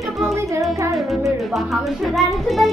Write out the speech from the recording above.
Bully, Bahamas, Trinidad and Tobago.